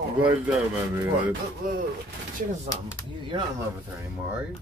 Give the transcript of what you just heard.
I'm glad you thought about me. Look, check something. You're not in love with her anymore, are you?